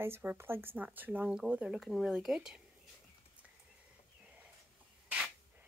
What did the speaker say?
Guys were plugs not too long ago. They're looking really good.